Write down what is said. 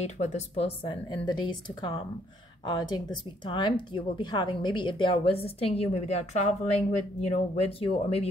With this person in the days to come. During this week time, you will be having, maybe if they are visiting you, maybe they are traveling with you, or maybe.